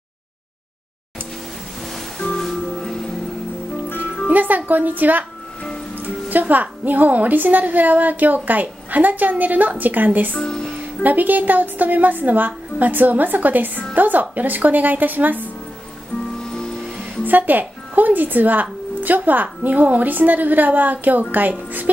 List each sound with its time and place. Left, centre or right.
2.1 s music: centre
4.3 s speech: right
17.2 s speech: right